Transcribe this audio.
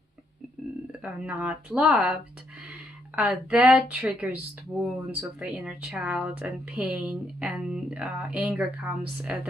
not loved, that triggers the wounds of the inner child, and pain and anger comes at